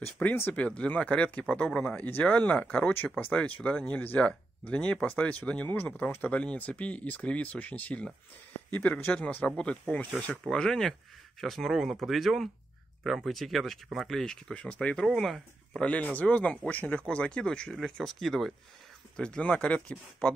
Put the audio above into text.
То есть, в принципе, длина каретки подобрана идеально, короче поставить сюда нельзя. Длиннее поставить сюда не нужно, потому что тогда линия цепи искривится очень сильно. И переключатель у нас работает полностью во всех положениях. Сейчас он ровно подведен, прям по этикеточке, по наклеечке. То есть он стоит ровно, параллельно звездам, очень легко закидывает, очень легко скидывает. То есть длина каретки подобрана.